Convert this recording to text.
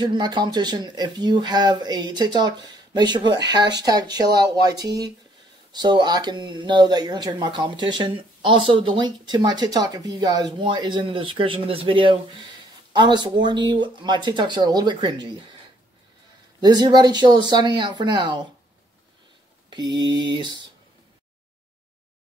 My competition, if you have a TikTok, make sure to put hashtag ChilloutYT so I can know that you're entering my competition. Also, the link to my TikTok, if you guys want, is in the description of this video. I must warn you, my TikToks are a little bit cringy. This is your buddy Chill signing out for now. Peace.